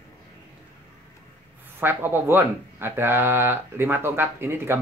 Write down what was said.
Five of Wands, ada 5 tongkat. Ini.